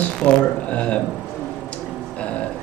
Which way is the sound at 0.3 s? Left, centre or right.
Centre.